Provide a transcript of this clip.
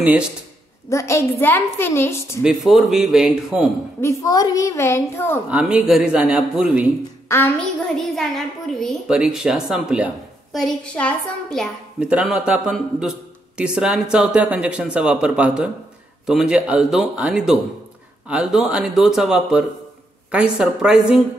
Finished. The exam finished before we went home. Before we went home. आम्ही घरी जाण्यापूर्वी आम्ही घरी जाण्यापूर्वी परीक्षा संपल्या. परीक्षा संपल्या. मित्रांनो, आता आपण तिसरा आणि चौथ्या कंजक्शनचा वापर पाहतोय, तो म्हणजे अल्दो आणि दो. अल्दो आणि दोचा वापर काही सरप्रायझिंग.